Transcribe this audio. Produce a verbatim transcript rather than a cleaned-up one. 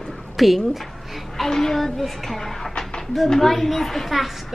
Pink. And you're this colour. But mine is the fastest.